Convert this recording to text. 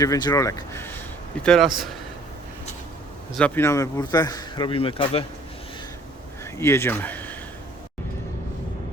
9 rolek. I teraz zapinamy burtę, robimy kawę i jedziemy.